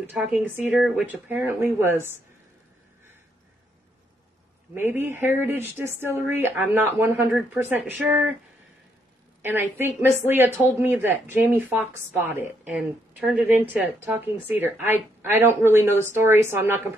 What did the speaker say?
Talking Cedar, which apparently was maybe Heritage Distillery. I'm not 100% sure. And I think Miss Leah told me that Jamie Foxx bought it and turned it into Talking Cedar. I don't really know the story, so I'm not going to